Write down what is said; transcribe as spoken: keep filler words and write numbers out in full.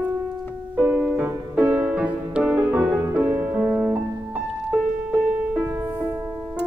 (no speech)